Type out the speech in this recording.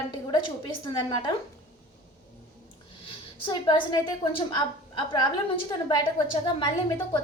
కూడా చూపిస్తుంది అనమాట. సో ఈ పర్సన్ అయితే కొంచెం ఆ ప్రాబ్లం నుంచి తను బయటకు వచ్చాక మళ్ళీ మీతో కొత్త